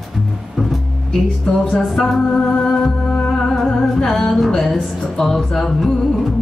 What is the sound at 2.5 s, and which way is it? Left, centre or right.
Music, centre.